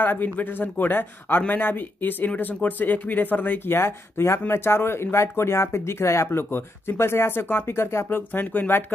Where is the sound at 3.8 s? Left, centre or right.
Left.